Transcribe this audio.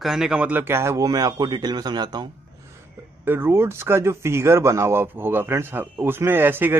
कहने का मतलब क्या है वो मैं आपको डिटेल में समझाता हूँ। रोड्स का जो फिगर बना हुआ होगा फ्रेंड्स, उसमें ऐसे।